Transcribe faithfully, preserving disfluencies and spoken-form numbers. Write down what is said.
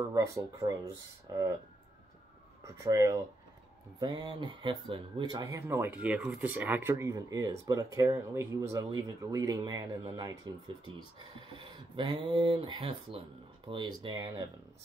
Russell Crowe's uh, portrayal. Van Heflin, which I have no idea who this actor even is, but apparently he was a leading man in the nineteen fifties. Van Heflin plays Dan Evans.